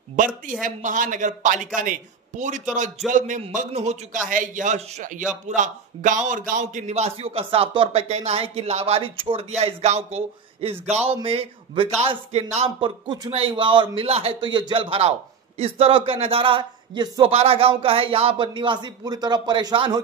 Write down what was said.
बरती है महानगर पालिका ने। पूरी तरह जल में मग्न हो चुका है यह पूरा गांव और गांव के निवासियों का साफ तौर पर कहना है कि लावारिस छोड़ दिया इस गांव को। इस गांव में विकास के नाम पर कुछ नहीं हुआ और मिला है तो ये जल भराव। इस तरह का नजारा ये सोपारा गांव का है। यहाँ पर निवासी पूरी तरह परेशान हो।